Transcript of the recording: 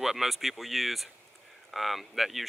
What most people use that use